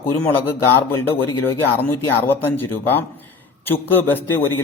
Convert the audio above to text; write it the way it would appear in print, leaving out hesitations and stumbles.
കുരുമുളക് ഗാർബിൾഡ് 1 കിലോയ്ക്ക് 665 രൂപ. ചുക്ക് ബെസ്റ്റ് 1.